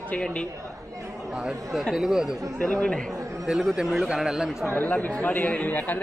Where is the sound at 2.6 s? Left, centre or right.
Centre.